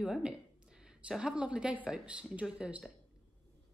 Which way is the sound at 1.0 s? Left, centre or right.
Right.